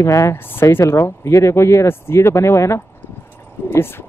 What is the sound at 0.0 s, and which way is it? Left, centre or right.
Speech, left.